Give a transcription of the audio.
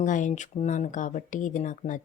ఎంచుకున్నాను కాబట్టి ఇది నాకు.